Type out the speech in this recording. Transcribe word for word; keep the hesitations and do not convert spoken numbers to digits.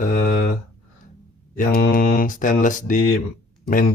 Eh, yang stainless di main.